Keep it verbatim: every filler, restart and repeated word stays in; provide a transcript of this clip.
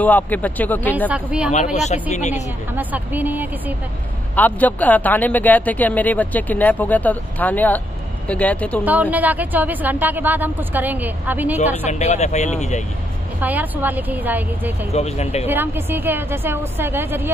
तो आपके बच्चे को किडनैप नहीं, शक भी हमें भैया किसी पे नहीं है, हमें शक भी नहीं है किसी पे। आप जब थाने में गए थे कि मेरे बच्चे किडनैप हो गए तो थाने पे गए थे तो तो उनने जाके चौबीस घंटा के बाद हम कुछ करेंगे, अभी नहीं कर सकते। घंटे बाद F I R लिखी जाएगी, F I R सुबह लिखी जाएगी। चौबीस घंटे के फिर हम किसी के जैसे उससे गए जरिए।